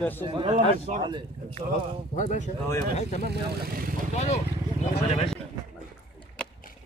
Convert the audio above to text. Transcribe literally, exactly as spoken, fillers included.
يلا يا باشا. اهو يا باشا. تمام. يا باشا.